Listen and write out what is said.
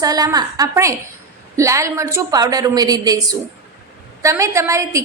મસાલામાં આપણે લાલ મરચું પાવડર ઉમેરી દઈશું. તમે તમારી